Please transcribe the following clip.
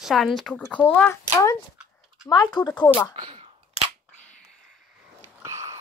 Shannon's Coca-Cola and my Coca-Cola.